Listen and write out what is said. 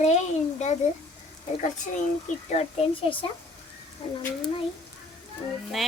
ഉണ്ട്. അത് കുറച്ച് എനിക്ക് ഇട്ട് കൊടുത്തതിന് ശേഷം നന്നായി.